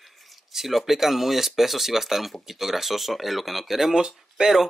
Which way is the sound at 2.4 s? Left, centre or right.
Centre.